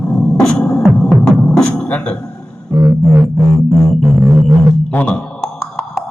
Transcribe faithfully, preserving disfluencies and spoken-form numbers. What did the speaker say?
രണ്ട്, മൂന്ന്.